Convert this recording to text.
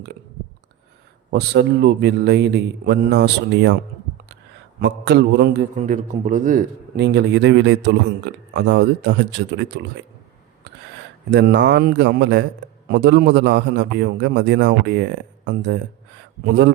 வசல்லு பில்லைலி வன்னாசு நியாம், மக்கள் உறங்கிக் கொண்டிருக்கும் பொழுது நீங்கள் இரவிலே தொழுகுங்கள், அதாவது தஹஜ்ஜுடைய தொழுகை. இந்த 4 அமலை முதல் முதலாக நபியவங்க மதீனாவுடைய அந்த முதல்